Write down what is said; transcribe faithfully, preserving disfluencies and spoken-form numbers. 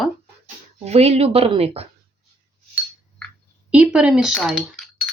Виллю барвник. І перемішаю.